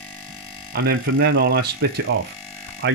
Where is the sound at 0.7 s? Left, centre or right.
Right.